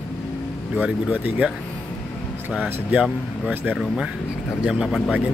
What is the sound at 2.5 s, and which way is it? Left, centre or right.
Speech, centre.